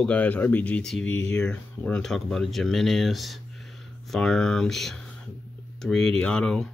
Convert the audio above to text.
Guys, RBG TV here. We're going to talk about a Jimenez Firearms 380 Auto.